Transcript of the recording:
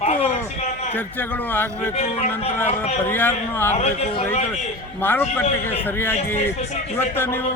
ಚರ್ಚೆಗಳು ಆಗಬೇಕು, ನಂತರ ಅದರ ಪರಿಹಾರನೂ ಆಗಬೇಕು. ರೈತರ ಮಾರುಕಟ್ಟೆಗೆ ಸರಿಯಾಗಿ ಇವತ್ತು ನೀವು.